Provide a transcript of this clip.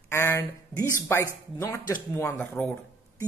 And these bikes not just move on the road.